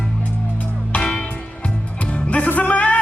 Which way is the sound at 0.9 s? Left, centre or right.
Centre.